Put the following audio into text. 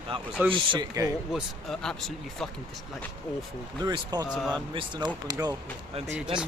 That was a shit game. Home support was absolutely fucking like awful. Lewis Potter, man, missed an open goal, and then